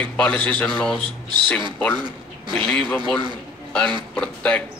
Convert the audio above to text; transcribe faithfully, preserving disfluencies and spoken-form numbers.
Policies and laws simple, believable, and protect.